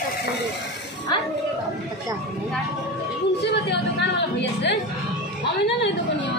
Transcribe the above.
हाँ? 50 में। उनसे बतियाओ, दुकान वाला भैया से। हम ना नहीं दुकान।